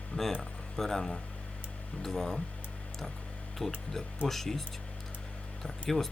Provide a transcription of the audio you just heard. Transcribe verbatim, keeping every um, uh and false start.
Ми беремо два. Так, тут буде по шість. Так, і.